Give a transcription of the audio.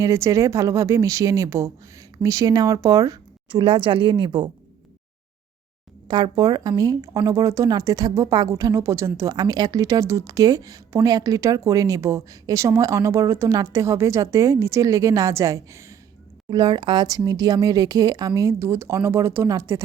নেড়েচেড়ে ভালোভাবে মিশিয়ে নিব। মিশিয়ে নেওয়ার পর চুলা জ্বালিয়ে নিব। তারপর আমি অনবরত নাড়তে থাকবো পাক উঠানো পর্যন্ত। আমি 1 লিটার দুধকে 0.75 লিটার করে নিব। এ সময় অনবরত নাড়তে হবে যাতে নিচে লেগে না যায়। চুলার আঁচ মিডিয়ামে রেখে আমি দুধ অনবরত নাড়তে।